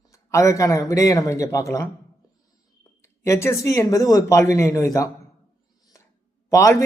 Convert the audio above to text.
அதற்கான விடையை நம்ம இங்கே பார்க்கலாம். HSV என்பது ஒரு பால்வினை நோய் தான்.